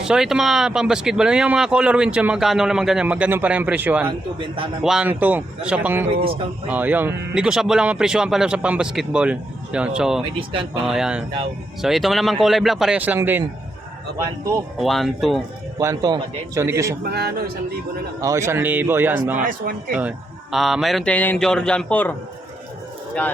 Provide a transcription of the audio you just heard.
So ito mga pang basketball, ano yung mga color winch yung magkano naman ganyan, magkano pa rin ang presyohan? 1-2, benta namin. 1 2. So pang May discount pa. Oh, yun. Negotiable lang ang presyohan pala sa pang basketball. Yun, so May discount pa. Oh, yan. Daw. So ito naman kulay black parehas lang din. 1-2. 1 2. 1 2. So negotiable. Mga ano, 1,000 na lang. Oh, 1,000 yan mga. Price 1K. Oh. Ah, mayroon tayo ng Jordan 4.